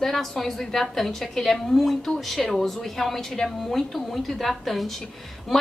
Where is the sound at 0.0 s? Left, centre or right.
Centre.